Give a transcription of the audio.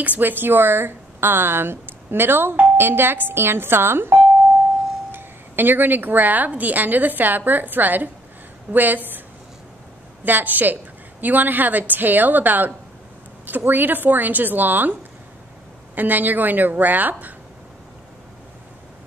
With your middle, index, and thumb. And you're going to grab the end of the fabric thread with that shape. You want to have a tail about 3 to 4 inches long, and then you're going to wrap.